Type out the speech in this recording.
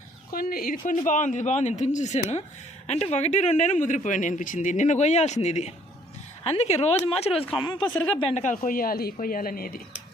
కొన్ని ఇది కొన్ని బాగుంది, ఇది బాగుంది. నేను తుంచి చూశాను అంటే ఒకటి రెండైనా ముదిరిపోయింది అనిపించింది. నిన్న కొయ్యాల్సింది ఇది. అందుకే రోజు మార్చి రోజు కంపల్సరిగా బెండకాయలు కొయ్యాలి కొయ్యాలనేది.